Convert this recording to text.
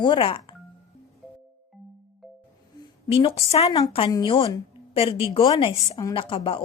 Binuksan ang kanyon, perdigones ang nakabaon.